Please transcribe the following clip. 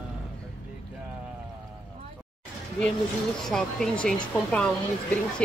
Viemos no shopping, gente, comprar uns brinquedos.